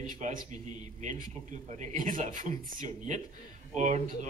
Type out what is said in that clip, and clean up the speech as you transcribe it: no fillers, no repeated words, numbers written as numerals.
Ich weiß, wie die Mailstruktur bei der ESA funktioniert. Und